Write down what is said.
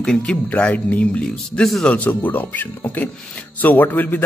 You can keep dried neem leaves. This is also a good option. Okay, so what will be the